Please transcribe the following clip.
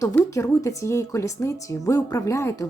То ви керуєте цією колісницею, ви управляєте.